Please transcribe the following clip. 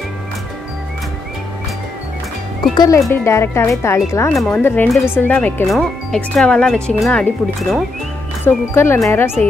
குக்கரில் எப்படி டைரெக்டாகவே தாளிக்கலாம். நம்ம வந்து 2 விசில் தான் வைக்கணும். எக்ஸ்ட்ராவெல்லாம் வச்சிங்கன்னா அடி பிடிச்சிடும். ஸோ குக்கரில் நேராக.